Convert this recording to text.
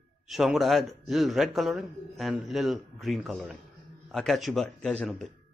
So I'm going to add a little red coloring and little green coloring. I'll catch you back guys in a bit.